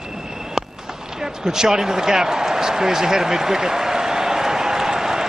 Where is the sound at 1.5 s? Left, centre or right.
Centre.